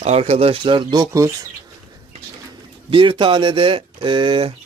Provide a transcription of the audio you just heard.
Arkadaşlar 9. Bir tane de.